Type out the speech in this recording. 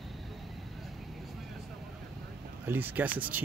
At least gas is cheap.